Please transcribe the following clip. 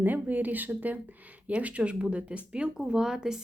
Не вирішите. Якщо ж будете спілкуватися,